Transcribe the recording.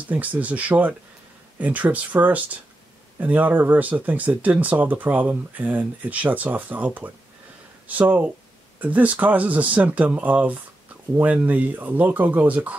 Thinks there's a short and trips first, and the autoreverser thinks it didn't solve the problem and it shuts off the output. So this causes a symptom of when the loco goes